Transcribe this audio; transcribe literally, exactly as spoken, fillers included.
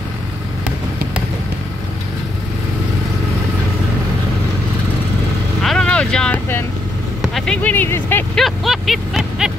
I don't know, Jonathan. I think we need to take a light.